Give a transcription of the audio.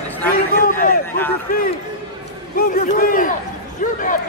Keep moving! Move your feet! Move your feet!